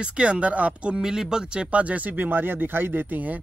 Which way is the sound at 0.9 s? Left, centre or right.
Centre.